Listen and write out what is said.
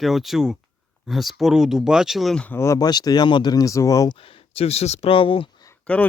оцю споруду бачили, але бачите, я модернізував цю всю справу. Коротше,